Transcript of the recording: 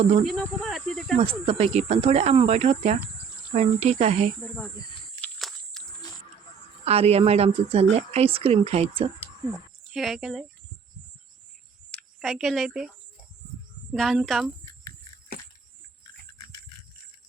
शोधून मस्तपैकी, पण थोड्या आंबट होत्या, पण ठीक आहे. आर्या मॅडमचं चाललंय आईस्क्रीम खायचं. हे काय केलंय? काय केलंय ते घाण काम?